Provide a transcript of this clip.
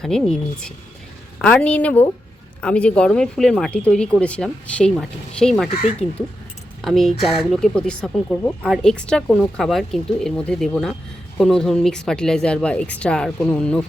এখানে নিয়ে নিয়েছি। আর নিয়ে নেব আমি যে গরমের ফুলের মাটি তৈরি করেছিলাম সেই মাটিতেই কিন্তু আমি এই চারাগুলোকে প্রতিস্থাপন করব। আর এক্সট্রা কোনো খাবার কিন্তু এর মধ্যে দেব না, কোনো ধরুন মিক্স ফার্টিলাইজার বা এক্সট্রা আর কোনো অন্য।